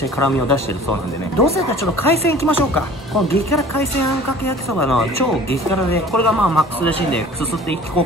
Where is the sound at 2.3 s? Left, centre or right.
Centre.